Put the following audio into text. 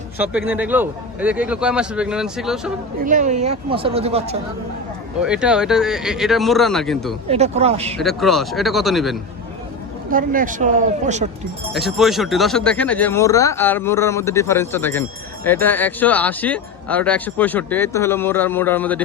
সব প্রেগনেন্ট এগুলো? এই যে এগুলো কয় মাসের প্রেগনেন্ট সেগুলো সব? এগুলো ওই এক মাসের মধ্যে বাচ্চা দেবে। ও, এটা এটা এটা মুর্রা না কিন্তু? এটা ক্রস। এটা ক্রস। এটা কত নেবেন? ধরেন 165। 165। দর্শক দেখেন, এই যে মুর্রা আর মুর্রার মধ্যে ডিফারেন্সটা দেখেন, এটা 180 আর ওটা 165। এই তো হলো মুর্রার মুর্রার মধ্যে।